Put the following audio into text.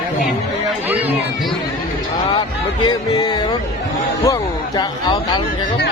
เมื่อกี้มีรถพ่วงจะเอาถังน้ำแข็งเข้าไป